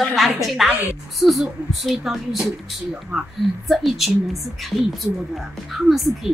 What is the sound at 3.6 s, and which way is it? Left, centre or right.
A woman's voice, centre.